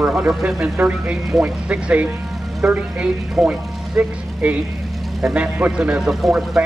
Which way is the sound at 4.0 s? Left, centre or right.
Right.